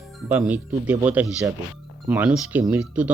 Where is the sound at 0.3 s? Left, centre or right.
Centre.